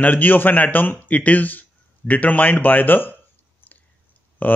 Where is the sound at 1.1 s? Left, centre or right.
Left.